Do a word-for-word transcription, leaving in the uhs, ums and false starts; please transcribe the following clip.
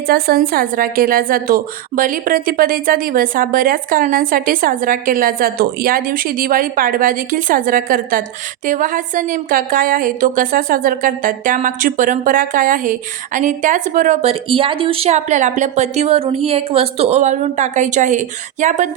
चा सण साजरा केला जातो. बलिप्रतिपदेचा दिवस हा बऱ्याच कारणांसाठी साजरा केला जातो. या दिवशी दिवाळी पाडवा देखील साजरा करतात. तेव्हा हा सण नेमका काय आहे, तो कसा साजरा करतात, त्यामागची परंपरा काय आहे आणि त्याचबरोबर या दिवशी आपल्याला आपल्या पतीवरून ही एक वस्तू ओवाळून टाकायची आहे, याबद्दल.